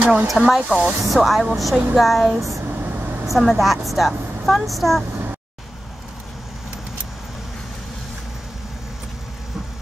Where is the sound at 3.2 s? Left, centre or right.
Centre.